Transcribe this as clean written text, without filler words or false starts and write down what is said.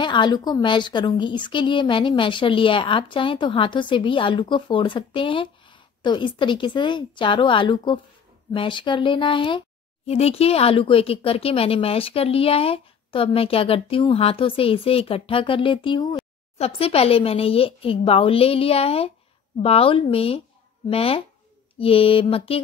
मैं आलू को मैश करूंगी। इसके लिए मैंने मैशर लिया है, आप चाहें तो हाथों से भी आलू को फोड़ सकते हैं। तो इस तरीके से चारों आलू को मैश कर लेना है। ये देखिए, आलू को एक एक करके मैंने मैश कर लिया है। तो अब मैं क्या करती हूँ, हाथों से इसे इकट्ठा कर लेती हूँ। सबसे पहले मैंने ये एक बाउल ले लिया है। बाउल में मैं ये मक्के